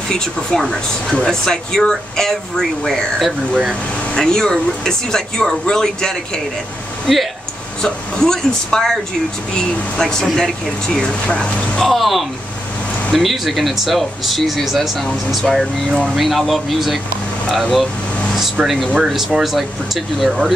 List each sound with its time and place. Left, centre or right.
0.1 s speech: centre
4.1 s speech: centre
7.8 s speech: centre
11.8 s speech: centre
18.6 s speech: centre